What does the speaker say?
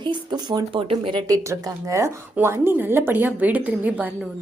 மகேஷ்க்கு phone போட்டு மிரட்டிட்டு இருக்காங்க. உன் அண்ணி நல்லபடியாக வீடு திரும்பி வரணும்னு.